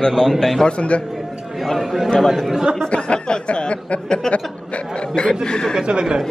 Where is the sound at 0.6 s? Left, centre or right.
Left.